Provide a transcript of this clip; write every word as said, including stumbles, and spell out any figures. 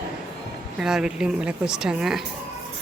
எல்லார் வீட்லேயும் விளக்கு வச்சிட்டாங்க.